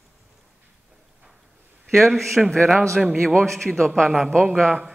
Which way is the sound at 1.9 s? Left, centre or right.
Centre.